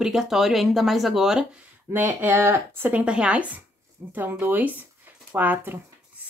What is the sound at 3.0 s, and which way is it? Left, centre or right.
Speech, right.